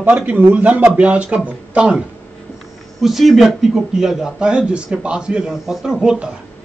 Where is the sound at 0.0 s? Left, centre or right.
Right.